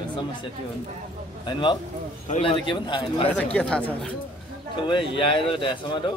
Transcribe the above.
समस्या त्यो हो नि त। होइन बाबु? उसलाई त के पनि थाहा छैन। के थाहा छ? थ्व वहे याये धायेसम्म दु।